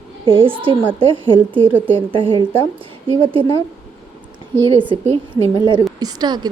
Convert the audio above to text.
Tasty ಮತ್ತು healthy ಇರುತ್ತೆ ಅಂತ ಹೇಳ್ತಾ ಇವತ್ತಿನ ಈ ರೆಸಿಪಿ ನಿಮ್ಮೆಲ್ಲರಿಗೂ ಇಷ್ಟ ಆಗಿದೆ.